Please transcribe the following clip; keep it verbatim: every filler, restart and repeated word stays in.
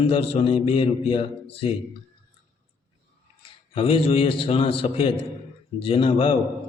પંદરસો ને બે રૂપિયા છે. હવે જોઈએ ચણા સફેદ, જેના ભાવ.